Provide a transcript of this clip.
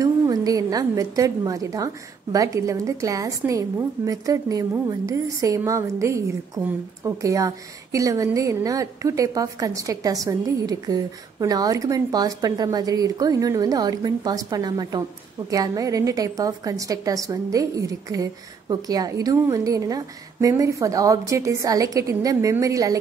இதுவும் வந்து என்ன மெத்தட் மாதிரி தான். பட் இதில் வந்து கிளாஸ் நேமும் மெத்தட் நேமும் வந்து சேமாக வந்து இருக்கும். ஓகேயா? இதில் வந்து என்ன two type of constructors வந்து இருக்குது. ஒன்று ஆர்குமெண்ட் பாஸ் பண்ணுற மாதிரி இருக்கும், இன்னொன்று வந்து ஆர்குமெண்ட் பாஸ் பண்ண மாட்டோம். ஓகே, அது மாதிரி ரெண்டு type of constructors வந்து இருக்குது. ஓகேயா? இதுவும் வந்து என்னென்னா memory for the object is allocate இந்த மெமரியில்.